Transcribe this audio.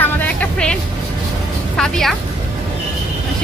আমাদের একটা ফ্রেন্ড সাদিয়া।